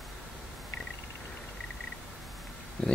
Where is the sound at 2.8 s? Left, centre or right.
Centre.